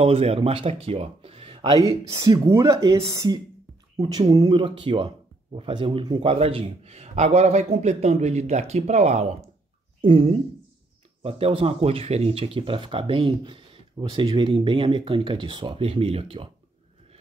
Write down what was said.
O zero, mas tá aqui, ó. Aí segura esse último número aqui, ó. Vou fazer um quadradinho. Agora vai completando ele daqui para lá, ó. 1. Vou até usar uma cor diferente aqui para ficar bem, vocês verem bem a mecânica disso, ó. Vermelho aqui, ó.